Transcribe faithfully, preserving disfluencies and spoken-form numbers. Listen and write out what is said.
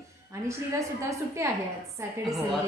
आणि श्रीला सुद्धा सुट्टी आहे आज, सॅटर्डे संडे.